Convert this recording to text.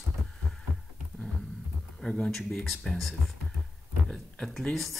are going to be expensive. At least.